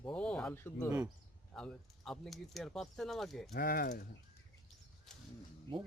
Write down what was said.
বড় মামা, ডাল শুদ্ধ। আপনি কি টের পাচ্ছেন আমাকে? হ্যাঁ।